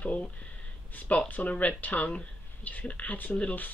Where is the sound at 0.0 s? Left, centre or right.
Left.